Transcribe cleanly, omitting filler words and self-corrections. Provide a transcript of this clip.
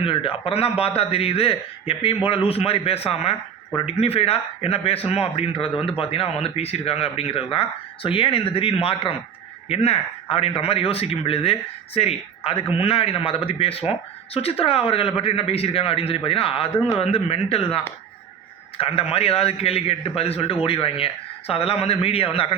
சொல்லிட்டு. அப்புறம் தான் பார்த்தா தெரியுது, எப்பயும் போல் லூஸ் மாதிரி பேசாமல் ஒரு டிக்னிஃபைடாக என்ன பேசணுமோ அப்படின்றது வந்து பார்த்தீங்கன்னா அவங்க வந்து பேசியிருக்காங்க அப்படிங்கிறது தான். ஸோ ஏன் இந்த திடீர் மாற்றம் என்ன அப்படின்ற மாதிரி யோசிக்கும் பொழுது, சரி அதுக்கு முன்னாடி நம்ம அதை பற்றி பேசுவோம். சுசித்ரா அவர்களை பற்றி என்ன பேசியிருக்காங்க அப்படின்னு சொல்லி பார்த்தீங்கன்னா, அதுங்க வந்து மென்டல் தான். கண்ட மாதிரி ஏதாவது கேள்வி கேட்டு பதில் சொல்லிட்டு ஓடிடுவாங்க. ஸோ அதெல்லாம் வந்து மீடியா வந்து அட்டன்.